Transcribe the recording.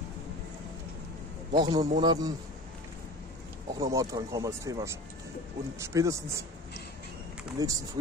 Wochen und Monaten auch nochmal dran kommen als Thema. Und spätestens im nächsten Frühjahr.